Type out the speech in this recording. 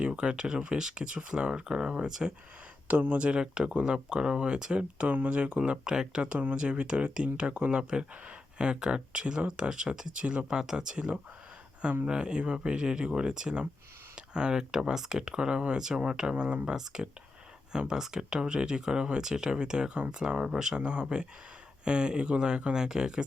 কাঠেরও বেশ কিছু ফ্লাওয়ার করা হয়েছে। তরমুজের একটা গোলাপ করা হয়েছে। তরমুজের গোলাপটা একটা তরমুজের ভিতরে তিনটা গোলাপের কাঠ ছিল, তার সাথে ছিল পাতা ছিল। আমরা এভাবেই রেডি করেছিলাম। আর একটা বাস্কেট করা হয়েছে, ওয়াটারমেলন বাস্কেট। বাস্কেটটাও রেডি করা হয়েছে। এটার ভিতরে এখন ফ্লাওয়ার বসানো হবে। এগুলো এখন একে একে।